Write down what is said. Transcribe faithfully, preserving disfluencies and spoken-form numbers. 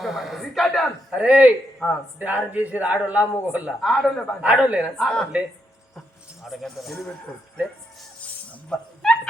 Record dance. అరే, dance చేసేది ఆడోళ్ళ మొగోళ్ళ? ఆడోళ్ళే బాగా. ఆడోళ్ళేనా? లే. లే.